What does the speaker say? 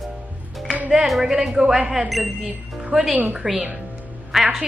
And then we're gonna go ahead with the pudding cream. I actually